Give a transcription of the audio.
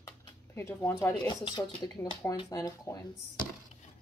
Page of Wands. Why the Ace of Swords with the King of Coins, Nine of Coins?